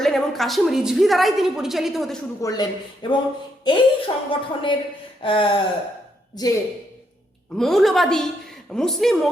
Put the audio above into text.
এবং কাসিম রিজভী দ্বারাই তিনি পরিচালিত হতে শুরু করলেন। এবং এই সংগঠনের যে মৌলবাদী মুসলিম।